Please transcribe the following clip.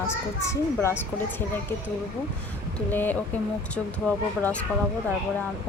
Brush করছি, brush করে ছেলেকে তুলবো, তুলে ওকে মুখ চোখ ধোয়াবো, ব্রাশ করাবো, তারপরে।